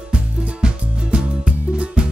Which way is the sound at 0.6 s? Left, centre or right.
Right.